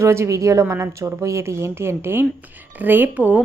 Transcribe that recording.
ఈరోజు వీడియోలో మనం చూడబోయేది ఏంటి అంటే, రేపు